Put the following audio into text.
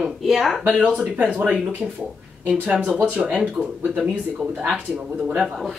Yeah? But it also depends, what are you looking for in terms of what's your end goal with the music or with the acting or with the whatever.